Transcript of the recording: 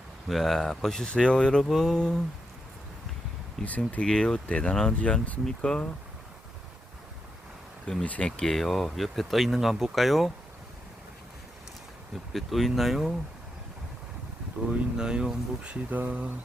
야, 보셨어요, 여러분? 이 생태계요, 대단하지 않습니까? 금이 새끼예요. 옆에 떠 있는 거 한번 볼까요? 옆에 또 있나요? 또 있나요? 한번 봅시다.